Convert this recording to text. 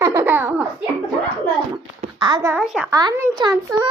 Yapma, tamam mı? Arkadaşlar, abimin çantasını.